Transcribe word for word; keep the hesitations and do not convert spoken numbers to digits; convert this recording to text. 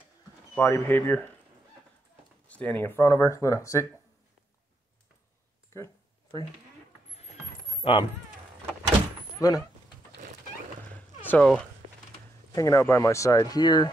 Body behavior. Standing in front of her. Luna, sit. Good. Free. Um, Luna. So, hanging out by my side here.